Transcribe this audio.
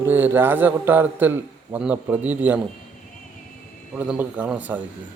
ഒരു രാജകൊട്ടാരത്തിൽ വന്ന പ്രതീതിയാണ് ഇവിടെ നമുക്ക് കാണാൻ സാധിക്കുക.